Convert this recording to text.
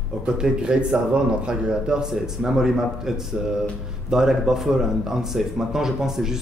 Au côté grade server, notre agrégateur, c'est it's memory mapped, it's direct buffer and unsafe. Maintenant, je pense que c'est juste.